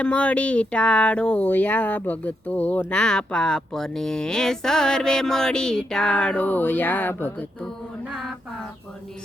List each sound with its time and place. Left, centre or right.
0.0 s speech: centre